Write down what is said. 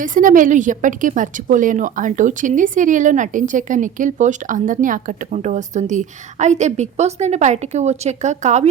చేసిన మేలు ఎప్పటికీ మర్చిపోలేను అంటూ చిన్ని సీరియల్లో నటించాక నిఖిల్ పోస్ట్ అందరినీ ఆకట్టుకుంటూ వస్తుంది. అయితే బిగ్ బాస్ నుండి బయటకు వచ్చాక కావ్య.